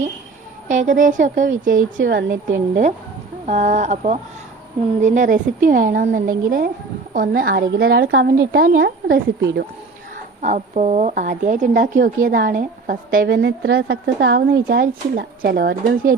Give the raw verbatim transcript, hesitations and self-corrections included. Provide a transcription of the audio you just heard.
ഏകദേശമൊക്കെ വിജയിച്ച് വന്നിട്ടുണ്ട്. അപ്പോൾ ഇതിന്റെ റെസിപ്പി വേണമെന്നുണ്ടെങ്കിൽ ഒന്ന് ആരെങ്കിലും ഒരാൾ കമന്റ് ഇട്ടാൽ ഞാൻ റെസിപ്പി ഇടും. അപ്പോൾ ആദ്യമായിട്ട് ഉണ്ടാക്കി നോക്കിയതാണ്. ഫസ്റ്റ് ടൈം തന്നെ ഇത്ര സക്സസ് ആവുമെന്ന് വിചാരിച്ചില്ല. ചിലവരത്.